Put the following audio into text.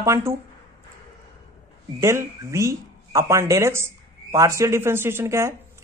Upon 2 del v upon del x, partial differentiation क्या है?